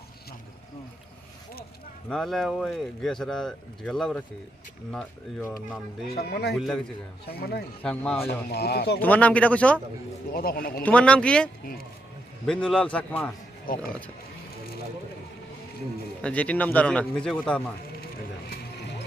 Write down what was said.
নাহলে ওই গেছরা গেলাম রাখি না ইয়ো নাম দি ভুল লাগেছে। সাংমা ইয়ো। তোমার নাম কিটা কইছো? তোমার নাম কি? বিন্দুলাল চাকমা। আচ্ছা, জেটির নাম জানো না? নিজে কোথা না।